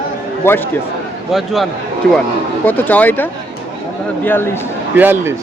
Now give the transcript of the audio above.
বয়স কি আছে? বয়স জোয়ান। জুয়ান। কত চাওয়া এটা? 42। 42।